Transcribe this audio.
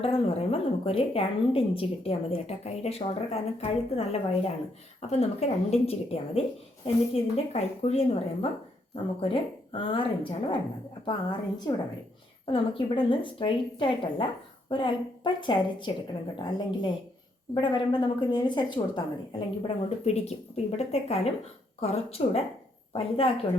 എന്ന് പറയുമ്പോൾ നമുക്കൊരു 2 ഇഞ്ച് കിട്ടിയാൽ മതി കേട്ടോ, കൈയുടെ ഷോൾഡർ. കാരണം കഴുത്ത് നല്ല വൈഡാണ്. അപ്പം നമുക്ക് 2 ഇഞ്ച് കിട്ടിയാൽ മതി. എന്നിട്ട് ഇതിന്റെ കൈക്കുഴി എന്ന് പറയുമ്പോൾ നമുക്കൊരു 6 ഇഞ്ചാണ് വരുന്നത്. അപ്പോൾ 6 ഇഞ്ച് ഇവിടെ വരും. അപ്പോൾ നമുക്കിവിടെ നിന്ന് സ്ട്രെയിറ്റായിട്ടല്ല, ഒരല്പം ചരിച്ചെടുക്കണം കേട്ടോ. അല്ലെങ്കിലേ ഇവിടെ വരുമ്പോൾ നമുക്ക് ഇങ്ങനെ ചരിച്ച് കൊടുത്താൽ മതി, അല്ലെങ്കിൽ ഇവിടെ അങ്ങോട്ട് പിടിക്കും. അപ്പോൾ ഇവിടത്തെക്കാളും കുറച്ചുകൂടെ വലുതാക്കി വേണം.